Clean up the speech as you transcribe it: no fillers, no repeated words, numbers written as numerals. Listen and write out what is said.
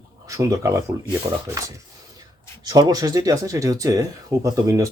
সুন্দর কালারফুল ইয়ে করা হয়েছে। সর্বশেষ যেটি আছে সেটি হচ্ছে উপাত্ত বিন্যস্ত।